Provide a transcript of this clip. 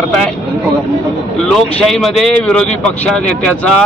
करताय. लोकशाहीमध्ये विरोधी पक्षनेत्याचा.